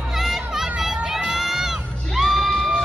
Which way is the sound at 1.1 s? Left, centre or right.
Centre.